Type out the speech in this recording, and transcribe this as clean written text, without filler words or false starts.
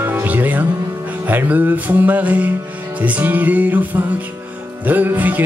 Je dis rien, elles me font marrer, ces idées loufoques, depuis.